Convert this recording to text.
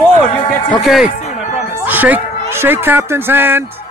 Forward, you'll get to Okay. soon, I promise. Shake captain's hand.